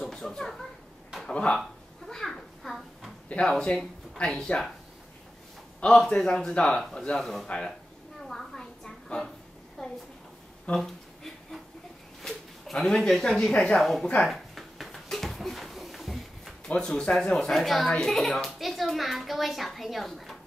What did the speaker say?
错不错不错，好不好？好不好？好。等一下，我先按一下。哦，这张知道了，我知道怎么排了。那我要换一张。好。可以。好。好，你们给相机看一下，我不看。我数3声，我才会张开眼睛哦。记住吗，各位小朋友们？